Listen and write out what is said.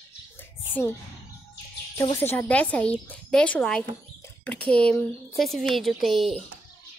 Sim. Então você já desce aí, deixa o like, porque se esse vídeo ter.